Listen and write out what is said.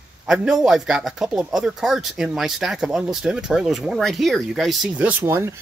I know I've got a couple of other carts in my stack of unlisted inventory. There's one right here. You guys see this one.